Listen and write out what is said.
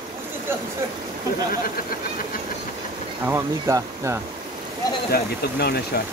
Ako amiga na. Ya, gitugnaw na siya.